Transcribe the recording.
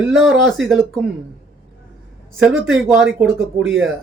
எல்லா ராசிகளுக்கும் செல்வத்தை வாரி கொடுக்கக்கூடிய